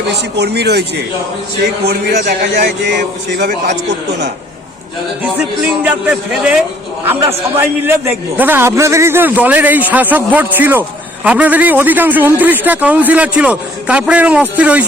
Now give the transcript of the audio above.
বেশি কর্মী রয়েছে, সেই কর্মীরা দেখা যায় যে সেইভাবে কাজ করতো না। ডিসিপ্লিন যাতে ফেরে আমরা সবাই মিলে দেখব। দাদা, আপনাদেরই তো দলের এই শাসক ভোট ছিল, আপনাদেরই অধিকাংশ 29টা কাউন্সিলর ছিল, তারপরে এরকম অস্থির হয়েছে।